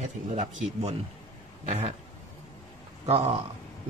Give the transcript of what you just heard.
ให้ถึงระดับขีดบน นะฮะ ก็